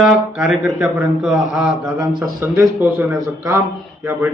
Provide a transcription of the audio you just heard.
कार्यकर्त्यापर्यंत हा दादांचा संदेश पोहोचवण्याचं काम या बैठकीत.